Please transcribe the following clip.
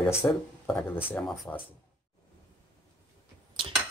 A hacer para que les sea más fácil.